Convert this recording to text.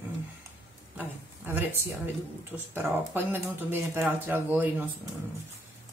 Vabbè, avrei dovuto, però poi mi è venuto bene per altri lavori, non so.